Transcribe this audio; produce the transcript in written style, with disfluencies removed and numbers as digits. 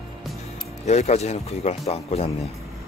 여기까지 해놓고 이걸 또 안 꽂았네요.